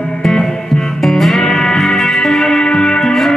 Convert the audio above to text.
(no speech)